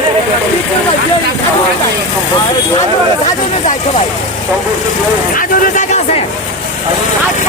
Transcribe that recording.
কি করবা? সাজনে যায় সবাই, সাজনে জায়গা আছে।